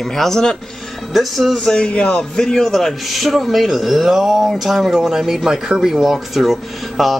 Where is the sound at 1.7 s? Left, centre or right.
Left.